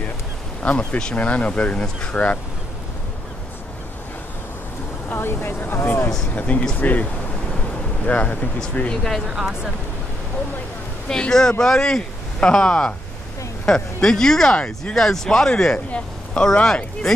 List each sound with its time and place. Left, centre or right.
0.6 s speech: centre
5.1 s speech: left
6.3 s speech: left
9.3 s speech: centre
11.1 s speech: centre
14.0 s speech: centre